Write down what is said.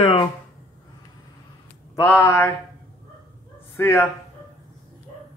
Bye. See ya.